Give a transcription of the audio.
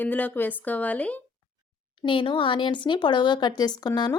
ఇందులోకి వేసుకోవాలి. నేను ఆనియన్స్ని పొడవుగా కట్ చేసుకున్నాను.